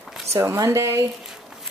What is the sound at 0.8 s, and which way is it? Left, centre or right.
Speech, right.